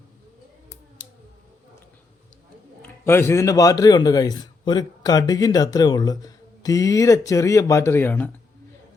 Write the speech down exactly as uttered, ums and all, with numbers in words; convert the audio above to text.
Guys, ഇതിന്റെ battery ഉണ്ട് guys, ഒരു കടുകിന്റെ അത്രയേ ഉള്ളൂ. തീരെ ചെറിയ ബാറ്ററിയാണ്.